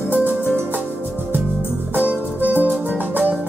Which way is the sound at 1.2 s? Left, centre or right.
Right.